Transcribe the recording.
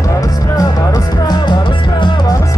Rozpráva, rozpráva, rozpráva.